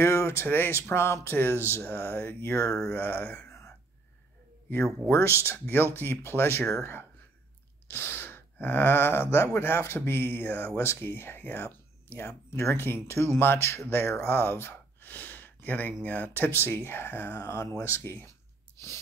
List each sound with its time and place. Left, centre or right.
0.0 s a sound: left
0.5 s speech: left
2.5 s speech: left
2.9 s speech: left
5.0 s speech: left
12.3 s speech: left
17.4 s speech: left